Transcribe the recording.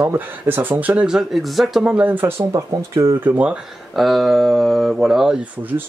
Et ça fonctionne exactement de la même façon par contre que moi. Voilà, il faut juste